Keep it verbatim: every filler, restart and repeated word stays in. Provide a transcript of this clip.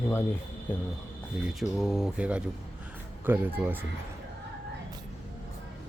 많이 어, 여기 쭉 해가지고 걸어 두었습니다.